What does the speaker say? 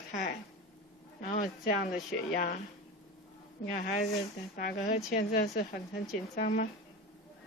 态，然后这样的血压，你看孩子打个呵欠，这是很紧张吗？